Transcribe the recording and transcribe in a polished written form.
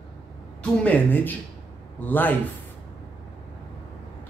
To manage life.